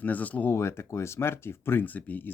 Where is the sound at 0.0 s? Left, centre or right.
Left.